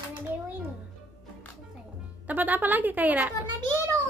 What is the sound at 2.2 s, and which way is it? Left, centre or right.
Speech, right.